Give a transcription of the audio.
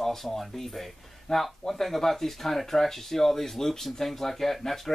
Also on BBay. Now, one thing about these kind of tracks, you see all these loops and things like that, and that's great.